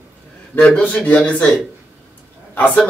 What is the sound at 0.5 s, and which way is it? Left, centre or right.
Speech, centre.